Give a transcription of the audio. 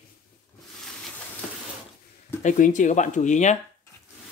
Đây quý anh chị các bạn chú ý nhé.